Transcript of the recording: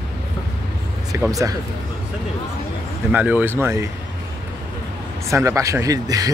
C'est comme ça. Mais malheureusement, ça ne va pas changer.